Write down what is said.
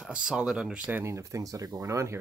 A solid understanding of things that are going on here.